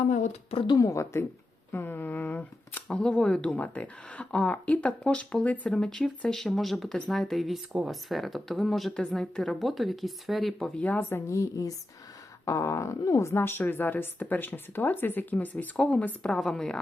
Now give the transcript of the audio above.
От продумувати, головою думати. І також по лицарю мечів це ще може бути, знаєте, і військова сфера. Тобто ви можете знайти роботу в якійсь сфері, пов'язаній із, ну, з нашою зараз теперішньою ситуацією, з якимись військовими справами.